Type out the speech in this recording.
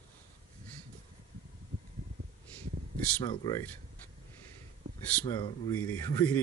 They smell great. They smell really, really